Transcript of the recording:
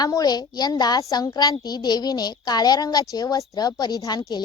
त्यामुळे यंदा संक्रांती देवीने काळ्या रंगाचे वस्त्र परिधान केले.